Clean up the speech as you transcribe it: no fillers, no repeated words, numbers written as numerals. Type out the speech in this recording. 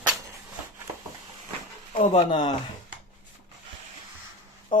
Обана!